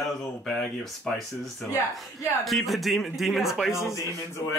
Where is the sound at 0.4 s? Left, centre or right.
Centre.